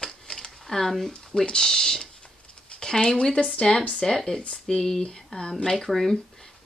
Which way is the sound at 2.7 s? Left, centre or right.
Left.